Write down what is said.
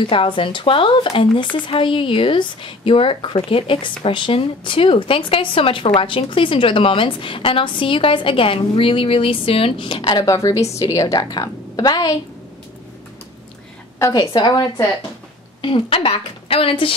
2012, and this is how you use your Cricut Expression 2. Thanks guys so much for watching. Please enjoy the moments, and I'll see you guys again really, really soon at aboverubystudio.com. Bye-bye. Okay, so I wanted to, I'm back. I wanted to